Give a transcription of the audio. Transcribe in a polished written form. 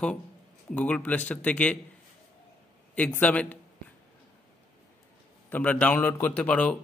Google play store থেকে এক্সামেট তোমরা download করতে পারো।